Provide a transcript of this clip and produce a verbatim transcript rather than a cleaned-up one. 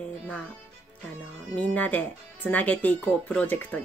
まあ、あのみんなでつなげていこうプロジェクト。